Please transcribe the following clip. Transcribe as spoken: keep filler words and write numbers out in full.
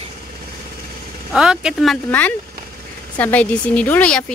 Oke teman-teman, sampai di sini dulu ya.